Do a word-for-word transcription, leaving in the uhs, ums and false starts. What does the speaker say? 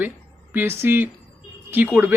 PSC কি করবে?